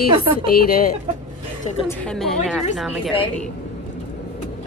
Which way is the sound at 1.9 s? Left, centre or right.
Centre.